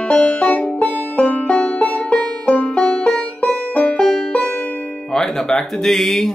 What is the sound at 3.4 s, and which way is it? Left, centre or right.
Music, left.